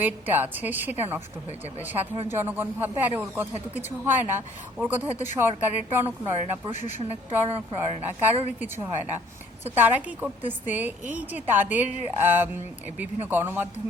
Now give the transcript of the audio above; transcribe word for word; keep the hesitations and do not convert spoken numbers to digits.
ওয়েটটা আছে সেটা নষ্ট হয়ে যাবে। সাধারণ জনগণ ভাববে, আরে ওর কথায় তো কিছু হয় না, ওর কথায় তো সরকারের টনক নড়ে না, প্রশাসনের টনক নড়ে না, কারোরই কিছু হয় না। তো তারা কি করতেছে, এই যে তাদের বিভিন্ন গণমাধ্যমে।